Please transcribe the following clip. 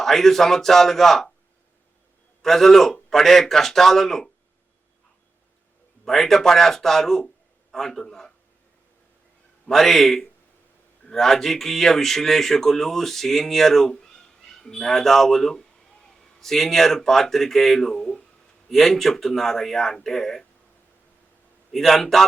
5 సంవత్సరాలుగా ప్రజలు పడే కష్టాలను బయటపడేస్తారు అంటున్నారు. మరి రాజకీయ విశ్లేషకులు, సీనియర్ మేధావులు, సీనియర్ పాత్రికేయులు ఏం చెప్తున్నారయ్యా అంటే, ఇదంతా.